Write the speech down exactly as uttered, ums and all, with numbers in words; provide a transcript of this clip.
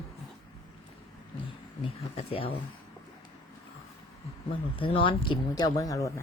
นี่นี่เขาก็จะเอา เบิ่งถึงนอนกินมึงเจ้าเบิ่งเอารถนะ